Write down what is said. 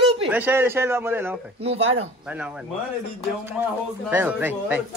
Deixa ele, vai morrer não, velho. Não vai não. Vai não, vai não. Mano, ele deu uma rosnada. Vem, vem, vem.